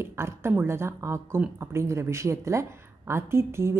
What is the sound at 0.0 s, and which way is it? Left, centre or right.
A woman's voice, right.